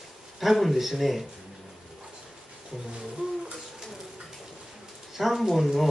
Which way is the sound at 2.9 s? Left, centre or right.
Centre.